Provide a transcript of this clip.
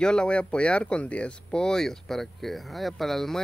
Yo la voy a apoyar con 10 pollos para que haya para el almuerzo.